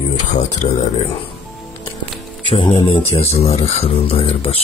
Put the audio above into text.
Xatirələri. Köhnə lent yazıları xırıldayır.